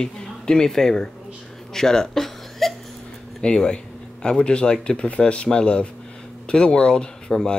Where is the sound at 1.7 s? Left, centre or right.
Centre.